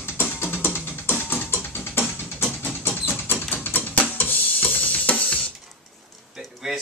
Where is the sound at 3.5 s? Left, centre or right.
Left.